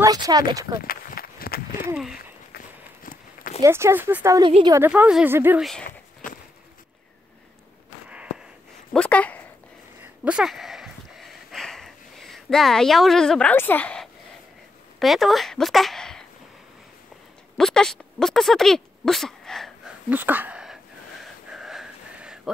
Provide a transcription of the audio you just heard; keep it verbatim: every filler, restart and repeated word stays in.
Площадочка. Я сейчас поставлю видео на паузу и заберусь. Буска. Буса. Да, я уже забрался. Поэтому, Буска. Буска, Буска, смотри. Буса. Буска.